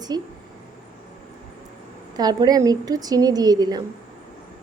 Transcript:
তারপরে আমি একটু চিনি দিয়ে দিলাম।